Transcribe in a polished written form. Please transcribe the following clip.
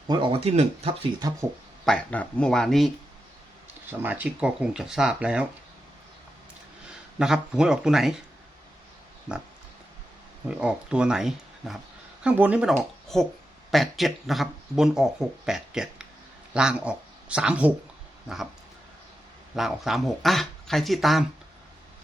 หวยออกวันที่1/4/68นะครับเมื่อวานนี้ สมาชิกก็คงจะทราบแล้ว นะครับหวยออกตัวไหน นะครับ หวยออกตัวไหนนะครับ ข้างบนนี้มันออก687นะครับ บนออก687ล่างออก36นะครับ ล่างออก36อ่ะใครที่ตาม